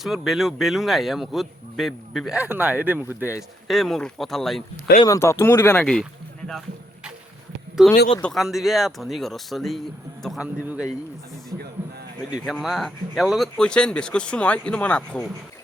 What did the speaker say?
মোৰ বেলুং আহে মুখত, নাই দে মুখত দে গাইছ। সেই মোৰ কথাৰ লাইন। সেই ইমান তুমি দিবা নেকি? তুমি ক'ত দোকান দিবা? ধনী ঘৰৰ চলি দোকান দিব গাইছ। দিখেন না, ইয়াৰ লগত পইচা ইনভেষ্ট কৰিছো মই, কিন্তু মই নাথাকো।